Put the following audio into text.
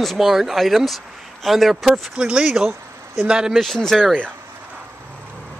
Mart items, and they're perfectly legal in that emissions area.